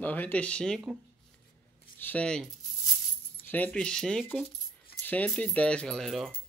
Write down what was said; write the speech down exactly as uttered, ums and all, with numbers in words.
noventa e cinco, cem, cento e cinco, cento e dez, galera, ó.